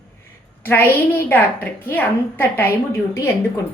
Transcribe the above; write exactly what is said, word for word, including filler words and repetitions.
Trainee డాక్టర్కి అంత time duty ఎందుకు?